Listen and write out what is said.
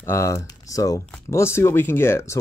So let's see what we can get. So